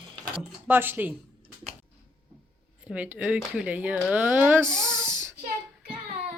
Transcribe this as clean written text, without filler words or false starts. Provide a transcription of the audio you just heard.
Başlayın. Evet, Öykü ile Yağız. Şaka.